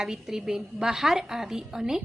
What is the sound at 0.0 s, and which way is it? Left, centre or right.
A woman's voice, centre.